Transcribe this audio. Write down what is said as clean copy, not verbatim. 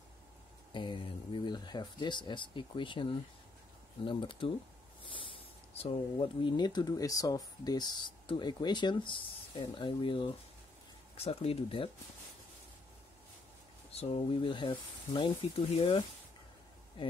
And we will have this as equation number 2. So what we need to do is solve these two equations, and I will exactly do that. So we will have 9V2 here.